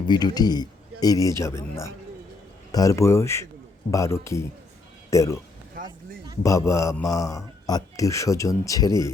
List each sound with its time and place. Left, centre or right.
0.1 s a man's voice: centre
6.4 s a man's voice: centre